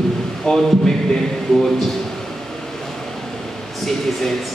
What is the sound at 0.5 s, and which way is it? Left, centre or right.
Speech, centre.